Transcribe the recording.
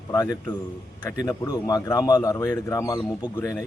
Project కట్టినప్పుడు మా గ్రామాలు 67 గ్రామాలు ముంపుకు గురైనాయి.